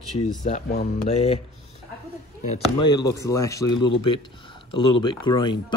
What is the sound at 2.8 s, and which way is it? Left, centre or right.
A man's voice, centre.